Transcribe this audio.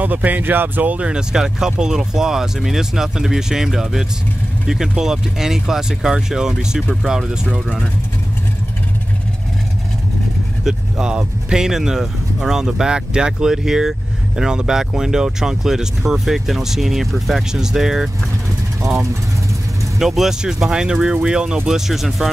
The paint job's older and it's got a couple little flaws. I mean, it's nothing to be ashamed of. You can pull up to any classic car show and be super proud of this Roadrunner. The paint around the back deck lid here and around the back window, trunk lid is perfect. I don't see any imperfections there. No blisters behind the rear wheel, no blisters in front.